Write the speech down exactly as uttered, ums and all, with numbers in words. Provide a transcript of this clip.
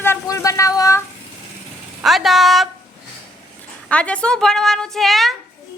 પુલ બનાવો. અદબ. આજે શું ભણવાનું છે?